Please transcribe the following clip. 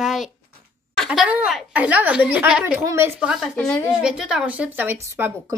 Bye. Attends, là, on en a mis un peu trop, mais c'est pas grave parce que je vais tout arranger ça puis ça va être super beau. Comme